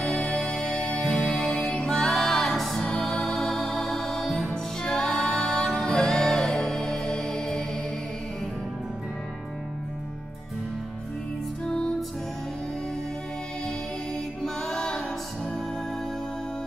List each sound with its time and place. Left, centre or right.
0.0 s music: centre
4.5 s music: centre
11.6 s music: centre
14.4 s a capella: centre